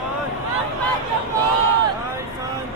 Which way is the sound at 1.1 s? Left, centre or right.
Right.